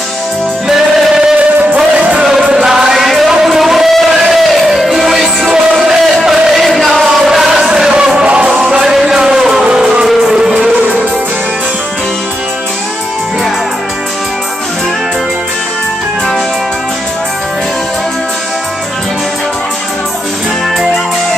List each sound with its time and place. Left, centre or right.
2.3 s music: centre
8.8 s music: centre
10.0 s vehicle: centre